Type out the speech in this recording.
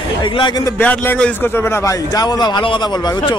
এগুলা কিন্তু bad language use করতে হবে না ভাই, যা বলবা ভালো কথা বলবা, বুঝছো?